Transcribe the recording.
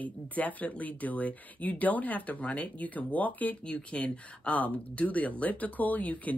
Definitely do it. You don't have to run it. You can walk it. You can do the elliptical. You can